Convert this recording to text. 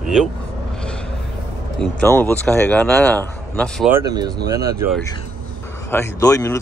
Viu? Então eu vou descarregar na Flórida mesmo, não é na Georgia. Faz 2 minutos.